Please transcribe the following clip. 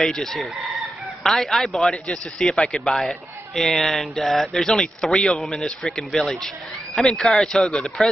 Pages here. I bought it just to see if I could buy it, and there's only 3 of them in this freaking village. I'm in Karatoga. The